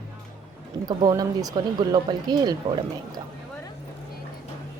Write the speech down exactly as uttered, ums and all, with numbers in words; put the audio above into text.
ఇంకా బోనం తీసుకొని గుడి లోపలికి వెళ్ళిపోవడమే ఇంకా.